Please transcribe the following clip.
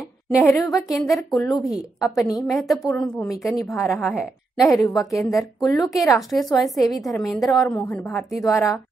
नेहरू युवा केंद्र कुल्लू भी अपनी महत्वपूर्ण भूमिका निभा रहा है। नेहरू युवा केंद्र कुल्लू के राष्ट्रीय स्वयंसेवी धर्मेंद्र और मोहन भारती द्वारा।